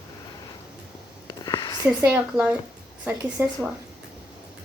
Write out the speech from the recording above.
Sese yaklaş. Sanki ses var.